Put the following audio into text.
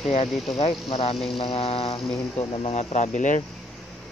Kaya dito guys, maraming mga humihinto na mga traveler.